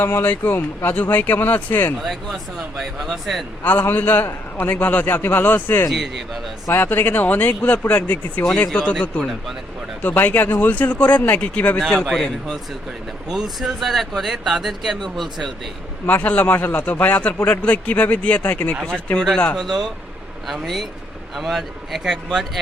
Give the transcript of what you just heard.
আসসালামু আলাইকুম রাজু ভাই, কেমন আছেন? ওয়ালাইকুম আসসালাম ভাই, ভালো আছেন? আলহামদুলিল্লাহ অনেক ভালো আছি। আপনি ভালো আছেন? জি, ভালো আছি। ভাই, আপনার এখানে অনেকগুলো প্রোডাক্ট দেখতেছি, অনেক নতুন নতুন। অনেক প্রোডাক্ট। তো ভাইকে আপনি হোলসেল করেন নাকি কিভাবে সেল করেন? আমি হোলসেল করি না, হোলসেল যারা করে তাদেরকে আমি হোলসেল দেই। মাশাআল্লাহ মাশাআল্লাহ। তো ভাই, আপনার প্রোডাক্টগুলো কিভাবে দিয়ে থাকেন একটু সিস্টেমগুলো? হলো আমি আমার এক একবার।